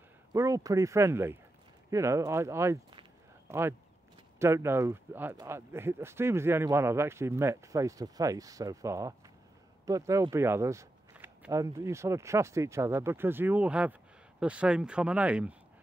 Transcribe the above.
We're all pretty friendly. You know, I don't know. Steve is the only one I've actually met face to face so far, but there'll be others. And you sort of trust each other because you all have the same common aim.